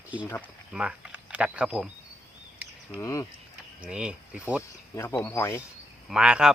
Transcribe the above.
ชิมครับ มาจัดครับผม นี่ซีฟู้ด นี่ครับผมหอย มาครับ